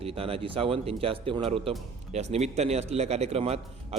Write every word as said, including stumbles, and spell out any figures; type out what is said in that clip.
तानाजी सावंत यांच्या हस्ते होणार होतं. याच निमित्ताने असलेल्या कार्यक्रमात.